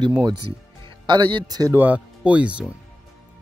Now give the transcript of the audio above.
Limodzi atadyetsedwa poison.